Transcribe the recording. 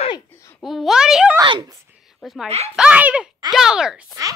What do you want with my $5?